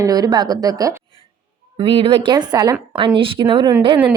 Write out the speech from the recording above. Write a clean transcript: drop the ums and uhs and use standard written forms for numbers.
ഒരു ഭാഗത്തൊക്കെ വീട് വയ്ക്കാൻ സ്ഥലം അന്വേഷിക്കുന്നവരുണ്ട് എന്നുണ്ടെങ്കിൽ.